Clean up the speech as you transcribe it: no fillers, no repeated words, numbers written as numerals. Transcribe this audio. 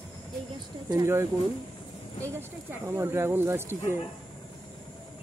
Enjoy করুন। আমার dragon গাছটিকে।